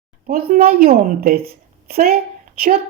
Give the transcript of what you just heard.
Познайомтесь, це